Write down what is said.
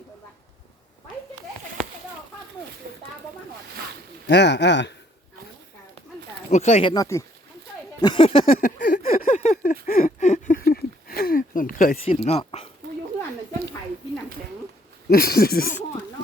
ไปจังได๋ก็ได้กระดอกข้ามมือตื่นตาบ่มาหอดบ้าน เออเออ เอากะมันก็ มันเคยเห็นเนาะติ มันเคยเห็น มันเคยสิ้นเนาะ กูอยู่เฮือนน่ะจนไข่กินน้ำแข็ง ฮ้อนเนาะ